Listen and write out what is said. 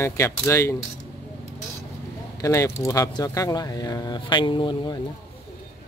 Kẹp dây này. Cái này phù hợp cho các loại phanh luôn các bạn nhé.